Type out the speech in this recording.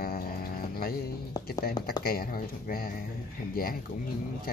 Lấy cái tên tắc kè thôi, thực ra hình dáng cũng như.